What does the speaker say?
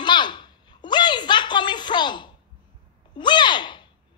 Man. Where is that coming from? Where?